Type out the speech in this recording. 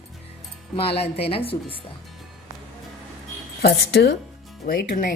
మాల ఎంతైనా చూపిస్తా. First white ఉన్నాయి.